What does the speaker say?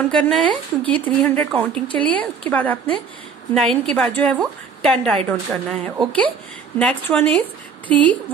करना है क्योंकि ये 300 काउंटिंग चली है। उसके बाद आपने 9 के बाद जो है वो 10 राइट डाउन करना है। Okay, next one is 3।